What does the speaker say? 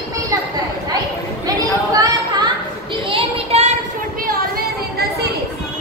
में ही लगता है, राइट? मैंने लिखवाया था कि ammeter should be always in the series.